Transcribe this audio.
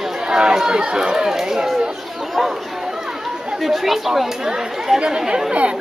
I don't think so. The tree's broken, but that's okay.